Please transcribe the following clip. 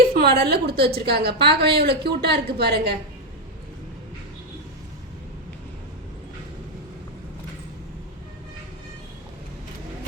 மாடல்ல கொடுத்து வச்சிருக்காங்க. பார்க்கவே இவ்வளோ க்யூட்டா இருக்கு பாருங்க.